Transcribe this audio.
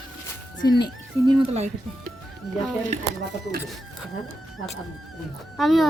সিন্নি সিন্নির মতো লাগে খেতে। আমিও।